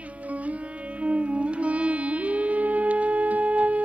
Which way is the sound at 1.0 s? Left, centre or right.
Right.